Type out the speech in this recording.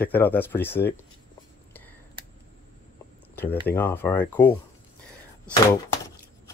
Check that out. That's pretty sick. Turn that thing off. All right, cool. So